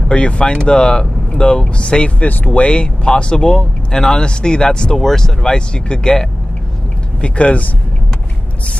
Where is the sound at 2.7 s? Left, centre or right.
Left.